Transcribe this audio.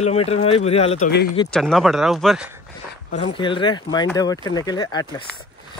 Kilometre में हमारी बुरी हालत हो गई क्योंकि चढ़ना पड़ रहा है ऊपर, और हम खेल रहे हैं माइंड डाइवर्ट करने के लिए एटलस।